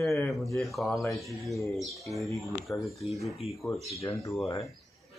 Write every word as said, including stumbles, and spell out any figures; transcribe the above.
मुझे कॉल आई थी कि केरी गलूटा के करीब एक इको एक्सीडेंट हुआ है।